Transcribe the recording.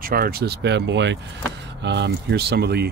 Charge this bad boy. Here's some of the